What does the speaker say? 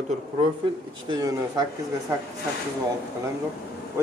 Profil ikkita yo'ni 8 ga 8, 8 ga 6 qilamiz.